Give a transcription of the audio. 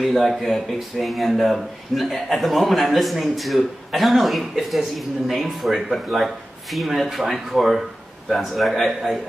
Like a big thing, and at the moment I'm listening to, I don't know if there's even a name for it, but like female grindcore bands. Like I